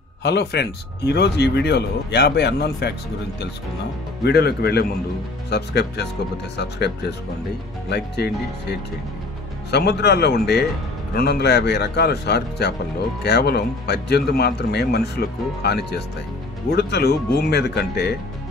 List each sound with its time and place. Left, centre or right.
0.2 s speech: left
4.2 s speech: left